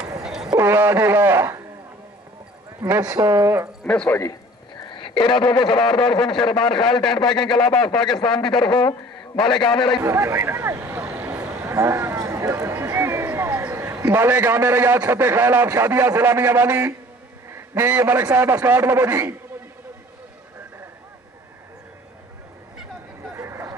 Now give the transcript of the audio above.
واہ جی واہ، مس ہو جی۔ ایہناں توں اگے سردار دور Singh شرمان Khel, tent pegging club of Pakistan دی طرفوں ملک عامر، ملک عامر ایاز چھتے خیل آف شادیہ ضلع میانوالی جی۔ ملک صاحب، سٹارٹ لوو جی۔